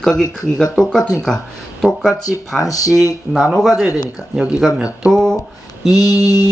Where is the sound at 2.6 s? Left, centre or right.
Left.